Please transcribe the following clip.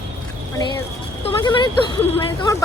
মানে তোমাকে মানে তোমার।